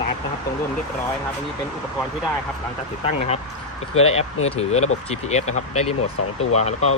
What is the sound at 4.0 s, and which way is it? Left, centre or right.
Speech, centre.